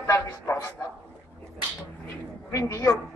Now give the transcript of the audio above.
Dà risposta. Quindi io